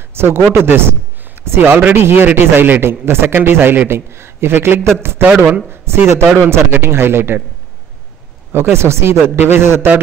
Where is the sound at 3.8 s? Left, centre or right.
Right.